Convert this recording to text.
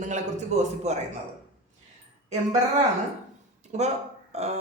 നിങ്ങളെക്കുറിച്ച് ഗോസിപ്പ് പറയുന്നത്. എംപററാണ്. അപ്പോൾ.